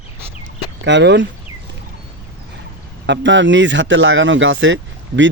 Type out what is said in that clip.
কারণ আপনার নিজ হাতে লাগানো গাছে।